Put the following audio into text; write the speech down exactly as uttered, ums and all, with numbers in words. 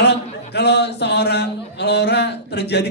Kalau kalau seorang Laura terjadi.